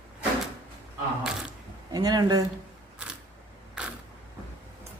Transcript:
എങ്ങനെയുണ്ട്?